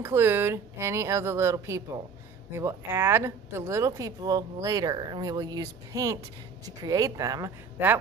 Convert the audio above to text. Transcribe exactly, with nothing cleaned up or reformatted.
Include any of the little people. We will add the little people later, and we will use paint to create them. That